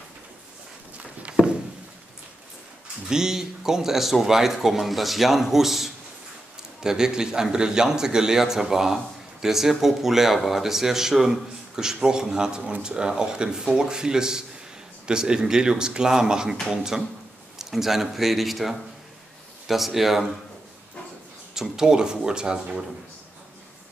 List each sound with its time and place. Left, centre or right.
3.1 s a man's voice: centre
21.5 s a man's voice: centre